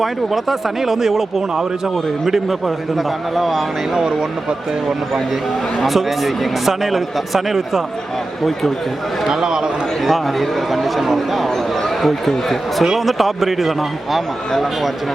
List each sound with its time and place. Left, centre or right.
0.0 s speech: centre
3.9 s speech: centre
5.8 s speech: centre
9.3 s speech: centre
10.0 s speech: centre